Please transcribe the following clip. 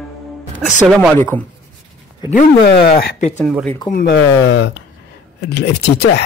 السلام عليكم. اليوم حبيت نوري لكم الافتتاح.